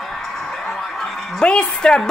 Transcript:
Быстро.